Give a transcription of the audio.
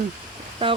Tao.